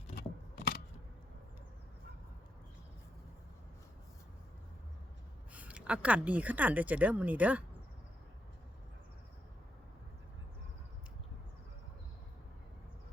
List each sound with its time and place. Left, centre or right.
0.2 s scissors: left
5.5 s speech: centre